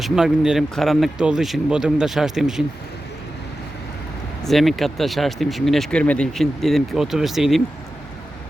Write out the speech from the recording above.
Çalışma günlerim karanlıkta olduğu için, Bodrum'da çalıştığım için, zemin katta çalıştığım için, güneş görmediğim için dedim ki otobüste gideyim.